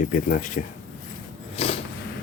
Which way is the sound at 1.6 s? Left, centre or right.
Left.